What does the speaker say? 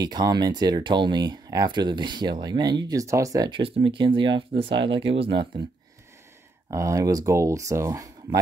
He commented or told me after the video, like, man, you just tossed that Triston McKenzie off to the side like it was nothing. It was gold, so.